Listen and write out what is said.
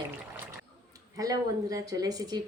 Hello বন্ধুরা, চলে এসেছি।